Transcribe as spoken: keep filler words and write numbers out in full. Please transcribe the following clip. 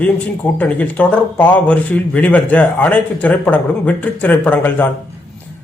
பீம்சிங் கூட்டணியில் தொடர் பா வரிசையில் வெளிவந்த அனைத்து திரைப்படங்களும் வெற்றி திரைப்படங்கள்தான்.